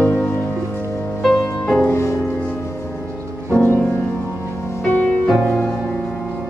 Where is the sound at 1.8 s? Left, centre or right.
Left.